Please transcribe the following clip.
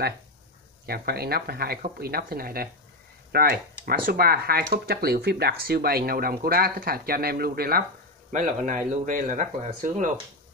Đây, dàn khoan inox là hai khúc inox thế này đây. Rồi, mã số 3, hai khúc chất liệu phíp đặc siêu bền nầu đồng cú đá, thích hợp cho anh em lưu rê lóc. Mấy loại này lưu rê là rất là sướng luôn.